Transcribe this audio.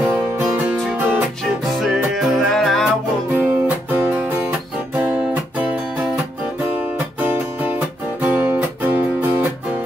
To the gypsy that I was.